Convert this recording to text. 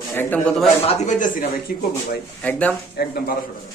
একদম কত ভাই? মাদি পাইতেছি না ভাই, কি করবো ভাই? একদম একদম 1200 টাকা।